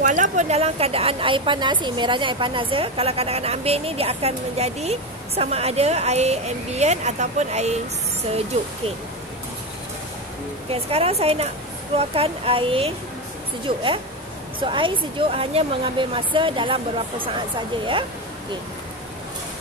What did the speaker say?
Walaupun dalam keadaan air panas ni, merahnya air panas ya. Kalau kanak-kanak ambil ni, dia akan menjadi sama ada air ambient ataupun air sejuk. Okey. Okey, sekarang saya nak keluarkan air sejuk ya. So air sejuk hanya mengambil masa dalam beberapa saat saja ya. Okey.